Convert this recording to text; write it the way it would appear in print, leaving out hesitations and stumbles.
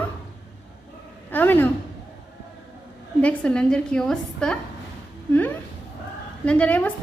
মিনু, দেখছো লেঞ্জের কি অবস্থা? লেঞ্জের এই অবস্থা।